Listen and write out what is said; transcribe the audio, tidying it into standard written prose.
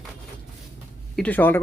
ఇటు షోల్డర్.